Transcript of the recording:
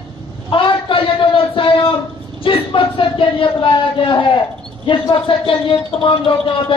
आज का ये जो जलसा जिस मकसद के लिए बुलाया गया है, जिस मकसद के लिए तमाम लोग यहाँ पे।